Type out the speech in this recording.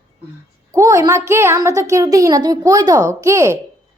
কই মা কে? আমরা তো কেউ দেখি না, তুমি কই দাও কে?